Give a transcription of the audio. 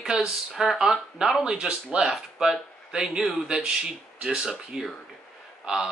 Because her aunt not only just left, but they knew that she disappeared.